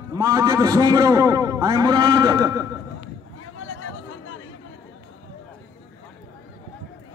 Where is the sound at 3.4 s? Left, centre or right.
Left.